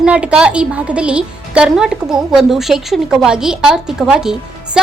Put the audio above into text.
ಕರ್ನಾಟಕ ಈ ಭಾಗದಲ್ಲಿ ಕರ್ನಾಟಕವು ಒಂದು ಶೈಕ್ಷಣಿಕವಾಗಿ, ಆರ್ಥಿಕವಾಗಿ.